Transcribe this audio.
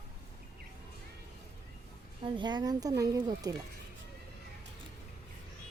ಅದು ಹೇಗಂತ ನನಗೆ ಗೊತ್ತಿಲ್ಲ.